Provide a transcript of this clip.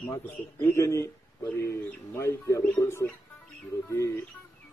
ما که څوک پېژني پر مایک یا به بل څوک، نو د دې.